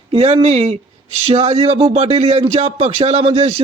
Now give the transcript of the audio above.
यांनी शहाजीबापू पाटील यांच्या पक्षाला म्हणजे.